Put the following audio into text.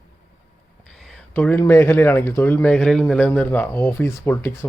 തൊഴിൽ മേഖലയിലാണെങ്കിൽ തൊഴിൽ മേഖലയിൽ നിലനിന്നിരുന്ന ഓഫീസ് പൊളിറ്റിക്സും.